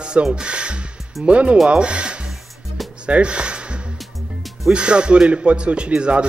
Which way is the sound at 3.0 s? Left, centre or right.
Right.